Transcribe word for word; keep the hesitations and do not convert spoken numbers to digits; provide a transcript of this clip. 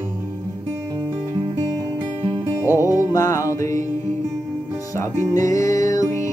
All my days I've been nearly.